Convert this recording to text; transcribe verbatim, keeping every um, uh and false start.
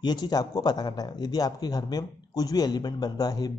ये चीज़ आपको पता करना है। यदि आपके घर में कुछ भी एलिमेंट बन रहा है।